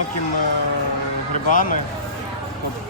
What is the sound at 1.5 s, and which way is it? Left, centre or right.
Speech, left.